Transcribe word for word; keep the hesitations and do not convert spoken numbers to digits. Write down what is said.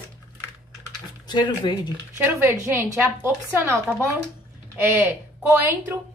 Cheiro verde. Cheiro verde, gente, é opcional, tá bom? É coentro.